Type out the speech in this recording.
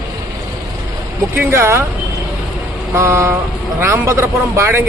ముఖ్యంగా మా రాంభద్రపురం బాడంగి